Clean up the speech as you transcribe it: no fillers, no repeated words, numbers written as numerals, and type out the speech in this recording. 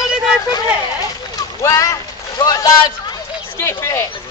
Gonna go from here? Where? Right, lads, skip it.